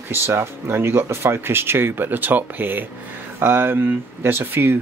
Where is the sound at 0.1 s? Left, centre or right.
Right.